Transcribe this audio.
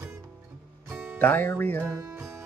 Diarrhea.